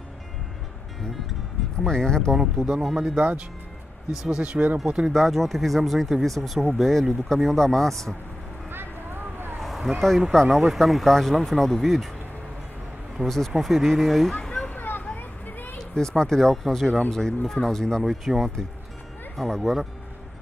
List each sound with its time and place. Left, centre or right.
1.9 s speech: centre
2.8 s speech: centre
4.4 s speech: right
5.1 s speech: centre
9.6 s a sound: centre
10.3 s speech: centre
13.2 s speech: centre
14.4 s a sound: centre
14.8 s a sound: left
15.8 s speech: centre
18.0 s speech: centre